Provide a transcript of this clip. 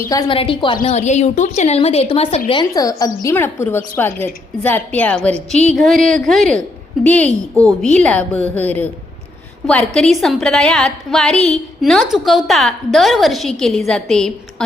विकास Marathi corner या YouTube चॅनलमध्ये तुम्हा सगळ्यांचं अगदी मनपूर्वक स्वागत. जात्यावरची घर घर देई ओवीला बहर. वारकरी संप्रदायात वारी न चुकवता दरवर्षी केली जाते.